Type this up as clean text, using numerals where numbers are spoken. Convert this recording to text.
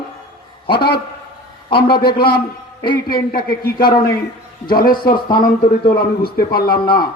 হঠাৎ আমরা দেখলাম এই ট্রেনটাকে কি কারণে জলেশ্বর স্থানান্তরিত হলো আমি বুঝতে পারলাম না।